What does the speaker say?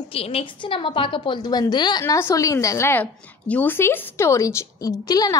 Okay, next நம்ம பார்க்க போகிறது வந்து நான் சொல்லியிருந்தேன்ல யூசேஜ் ஸ்டோரேஜ். இதில் நான்